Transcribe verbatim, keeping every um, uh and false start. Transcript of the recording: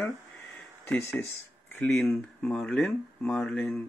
This is clean marlin. Marlin.